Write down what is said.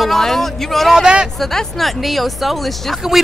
You wrote all that? So that's not neo soul. It's just. How come we